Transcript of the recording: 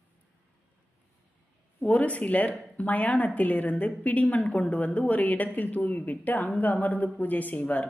ஒரு சிலர் மயானத்திலிருந்து பிடிமண் கொண்டு வந்து ஒரு இடத்தில் தூவிவிட்டு அங்கு அமர்ந்து பூஜை செய்வார்கள்.